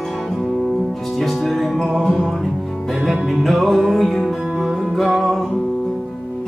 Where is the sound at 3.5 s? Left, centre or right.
Centre.